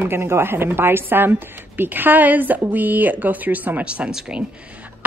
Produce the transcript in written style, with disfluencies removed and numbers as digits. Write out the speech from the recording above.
I'm gonna go ahead and buy some because we go through so much sunscreen.